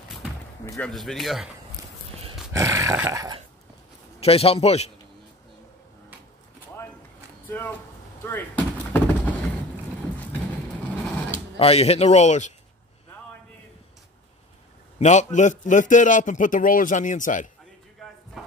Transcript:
Let me grab this video. Trace, help him push. 1, 2, 3. All right, you're hitting the rollers. Now I need. No, lift it up and put the rollers on the inside. I need you guys to take